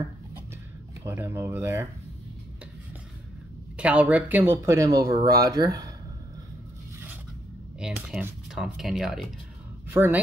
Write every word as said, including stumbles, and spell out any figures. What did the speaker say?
Put him over there. Cal Ripken, we'll put him over Roger. And Tam, Tom Candiotti. For